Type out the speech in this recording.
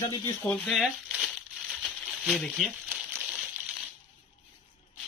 Piece खोलते हैं, ये देखिए।